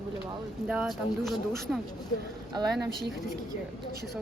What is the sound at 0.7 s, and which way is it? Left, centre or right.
Speech, centre.